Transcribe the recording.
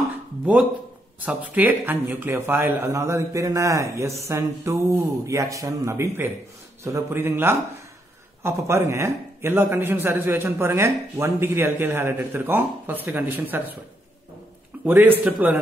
Both substrate and nucleophile. அதனால தான் அதுக்கு பேர் என்ன? SN2 reaction அப்படின்னு பேரு. சொல்ல புரியுதுங்களா? அப்ப பாருங்க, எல்லா கண்டிஷன் சாட்டிஸ்ஃபை ஆச்சுன்னு பாருங்க. 1 degree alkyl halide எடுத்திருக்கோம். First condition satisfy. ஒரே ஸ்டெப்ல.